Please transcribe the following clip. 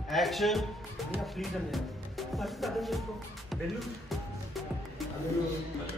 Action. అన్నయ్య please అన్నయ్య, పరిస్థితి అర్థం చేసుకో, వెళ్ళు.